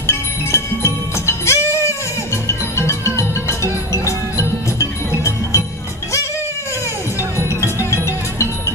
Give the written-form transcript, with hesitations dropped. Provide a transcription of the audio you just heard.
(no speech)